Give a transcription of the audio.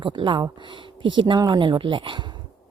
รถเรา พี่คิดนั่งรอในรถแหละ